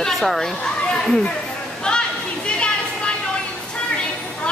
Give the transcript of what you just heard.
Sorry. But he did out of spite knowing he was turning.